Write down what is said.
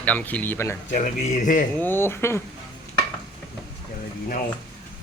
ดำคีรีปะน่ะ จระบีเด้ โอ้ จระบีเน่า